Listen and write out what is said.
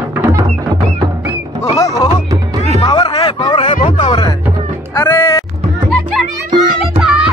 ओहो, ओहो, पावर है, पावर है, बहुत पावर है। अरे।